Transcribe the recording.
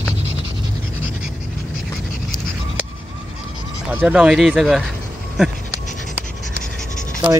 好，就弄一粒这个，弄一。